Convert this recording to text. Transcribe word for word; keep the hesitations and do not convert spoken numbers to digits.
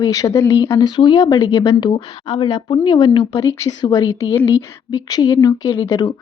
ವೇಷದಲ್ಲಿ ಅನಸೂಯ ಬಳಿಗೆ ಬಂದು ಅವಳ ಪುಣ್ಯವನ್ನು ಪರೀಕ್ಷಿಸುವ ರೀತಿಯಲ್ಲಿ ಭಿಕ್ಷೆಯನ್ನು ಕೇಳಿದರು.